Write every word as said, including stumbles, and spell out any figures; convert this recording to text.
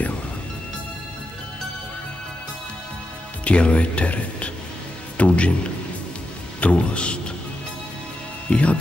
Tijelo je teret, tuđin, trulost. Ja.